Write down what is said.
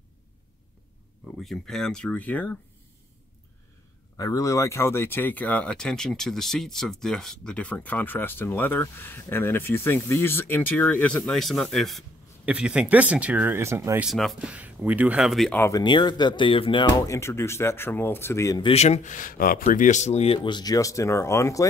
But we can pan through here. I really like how they take attention to the seats of the different contrast in leather. And then if you think these interior isn't nice enough, if you think this interior isn't nice enough, we do have the Avenir that they have now introduced that trim level to the Envision. Previously, it was just in our Enclave.